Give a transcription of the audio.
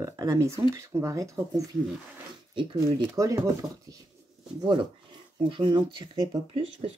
À la maison puisqu'on va être confiné et que l'école est reportée. Voilà. Bon, je n'en tirerai pas plus parce